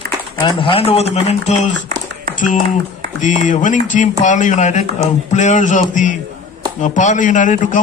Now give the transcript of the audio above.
And hand over the mementos to the winning team, Parle United, players of the Parle United to come.